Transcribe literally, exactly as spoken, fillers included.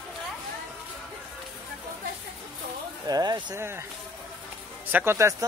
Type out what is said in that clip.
É, isso é... Isso acontece tanto.